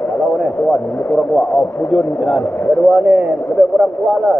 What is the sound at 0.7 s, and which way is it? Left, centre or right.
A man's voice, centre.